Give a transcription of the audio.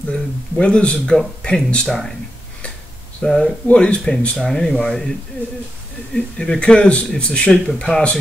The wethers have got pen stain. So what is pen stain anyway? It occurs if the sheep are passing